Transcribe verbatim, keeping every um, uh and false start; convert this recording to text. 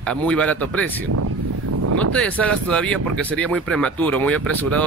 a muy barato precio. No te deshagas todavía porque sería muy prematuro, muy apresurado.